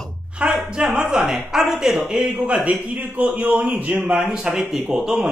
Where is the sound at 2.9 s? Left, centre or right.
Right.